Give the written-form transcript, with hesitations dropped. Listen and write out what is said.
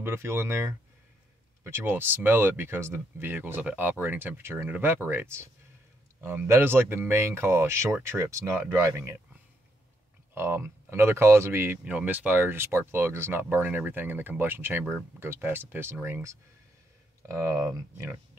Bit of fuel in there, but you won't smell it because the vehicle's up at operating temperature and it evaporates. That is like the main cause, short trips, not driving it. Another cause would be, you know, misfires or spark plugs. It's not burning everything in the combustion chamber. It goes past the piston rings. You know,